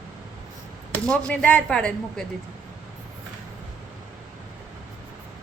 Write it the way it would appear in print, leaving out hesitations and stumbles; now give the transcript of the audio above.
મોગની દાળ પાડે ને મૂકી દીધી.